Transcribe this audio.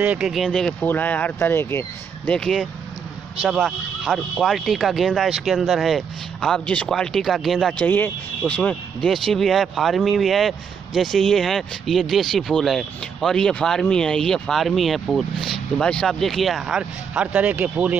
तरह के गेंदे के फूल हैं, हर तरह के। देखिए सब हर क्वालिटी का गेंदा इसके अंदर है। आप जिस क्वालिटी का गेंदा चाहिए उसमें देसी भी है, फार्मी भी है। जैसे ये है, ये देसी फूल है और ये फार्मी है, ये फार्मी है फूल। तो भाई साहब देखिए हर तरह के फूल।